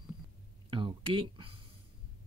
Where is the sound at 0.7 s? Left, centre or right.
Centre.